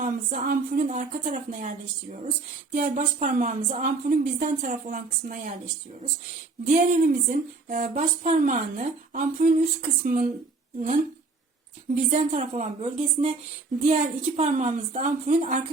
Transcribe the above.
Parmağımızı ampulün arka tarafına yerleştiriyoruz. Diğer baş parmağımızı ampulün bizden taraf olan kısmına yerleştiriyoruz. Diğer elimizin baş parmağını ampulün üst kısmının bizden taraf olan bölgesine, diğer iki parmağımızı da ampulün arka